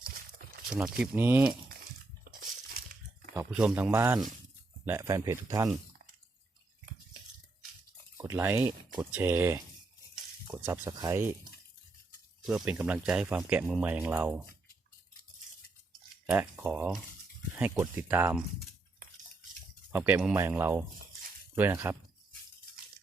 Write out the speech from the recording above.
สำหรับคลิปนี้ ฝากผู้ชมทางบ้านและแฟนเพจทุกท่าน กดไลค์ กดแชร์ กด Subscribe เพื่อเป็นกำลังใจให้ฟาร์มแกะมือใหม่อย่างเรา และขอให้กดติดตาม ฟาร์มแกะมือใหม่อย่างเราด้วยนะครับ